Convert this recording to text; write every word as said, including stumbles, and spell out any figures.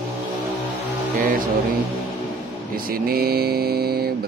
Oke, sorry. Di sini.